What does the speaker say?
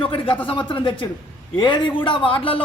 ఒకటి గత సంవత్సరం తెచ్చారు. ఏది కూడా వార్డులలో.